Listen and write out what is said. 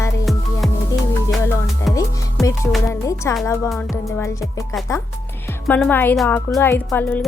ఏంటి అనేది ఈ వీడియోలో ఉంటుంది, మీరు చూడండి, చాలా బాగుంటుంది వాళ్ళు చెప్పే కథ. మనం 5 ఆకులు 5 పళ్ళులుగా.